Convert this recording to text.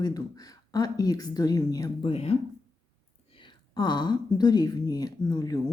Виду АХ дорівнює Б, А дорівнює 0.